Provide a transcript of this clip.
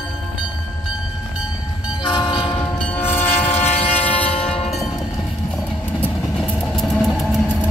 (no speech)